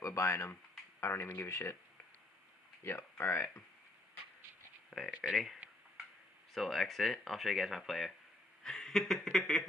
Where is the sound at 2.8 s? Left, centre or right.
Left.